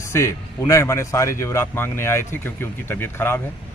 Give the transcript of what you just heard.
से पुनः मैंने सारे जेवरात मांगने आए थे क्योंकि उनकी तबीयत खराब है।